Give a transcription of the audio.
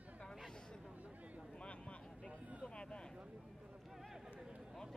ଦେଖିବୁ ତ ମାଇଦାନ।